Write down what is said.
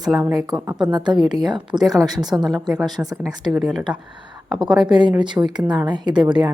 അസ്സലാമു അലൈക്കും. അപ്പോൾ ഇന്നത്തെ വീഡിയോ പുതിയ കളക്ഷൻസ് ഒന്നുമല്ല, പുതിയ കളക്ഷൻസൊക്കെ നെക്സ്റ്റ് വീഡിയോയിൽ കേട്ടോ. അപ്പോൾ കുറേ പേര് എന്നോട് ചോദിക്കുന്നതാണ് ഇതെവിടെയാണ്.